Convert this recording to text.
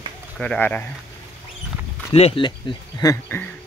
घर आ रहा है। ले ले ले।